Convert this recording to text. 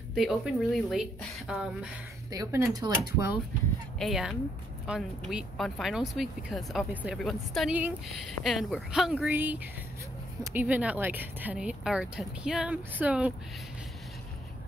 They open really late. They open until like 12 a.m. on finals week because obviously everyone's studying and we're hungry even at like 10 8 or 10 p.m. So.